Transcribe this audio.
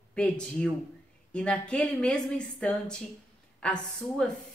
Pediu, e naquele mesmo instante a sua